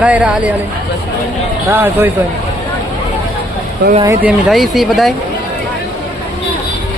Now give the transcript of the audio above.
રાહ હાલી હાલી રાહ જોઈ જોઈ. તો હવે અહીંથી અમે જઈએ છીએ બધાય.